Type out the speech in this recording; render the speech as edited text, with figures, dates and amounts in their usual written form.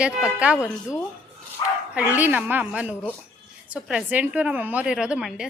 ಪಕ್ಕ ಒಂದು ಹಳ್ಳಿ ನಮ್ಮ ಅಮ್ಮನೂರು. ಸೊ ಪ್ರೆಸೆಂಟು ನಮ್ಮ ಅಮ್ಮವ್ರು ಇರೋದು ಮಂಡ್ಯ.